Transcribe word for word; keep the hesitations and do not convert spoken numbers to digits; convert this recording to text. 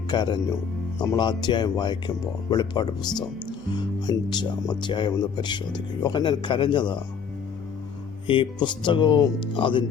കരഞ്ഞു. നമ്മൾ ആ അധ്യായം വായിക്കുമ്പോൾ, വെളിപ്പാട് പുസ്തകം അഞ്ചാം അധ്യായം ഒന്ന് പരിശോധിക്കും. യോഹന്നാൻ കരഞ്ഞത് ഈ പുസ്തകവും അതിന്റെ.